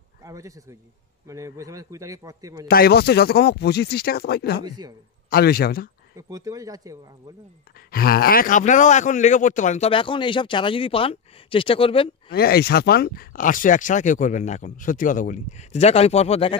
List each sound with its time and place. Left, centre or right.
0.2 s a man's voice: centre
2.7 s speech: left
4.6 s a man's voice: centre
5.3 s speech: left
6.1 s a man's voice: centre
7.9 s a man's voice: left
12.3 s speech: left